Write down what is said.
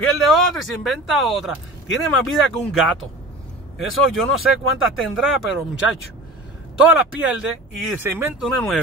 Pierde otra y se inventa otra. Tiene más vida que un gato. Eso yo no sé cuántas tendrá, pero muchacho, todas las pierde y se inventa una nueva.